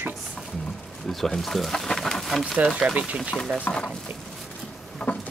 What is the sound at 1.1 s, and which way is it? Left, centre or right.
Speech, centre.